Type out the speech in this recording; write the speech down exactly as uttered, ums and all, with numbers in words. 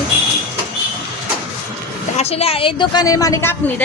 আসলে এই দোকানের মালিক আপনি?